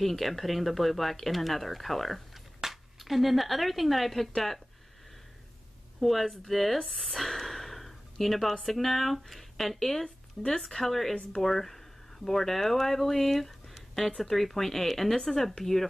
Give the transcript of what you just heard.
Pink and putting the blue black in another color. And then the other thing that I picked up was this Uniball Signo, and this color is Bordeaux, I believe, and it's a 3.8, and this is a beautiful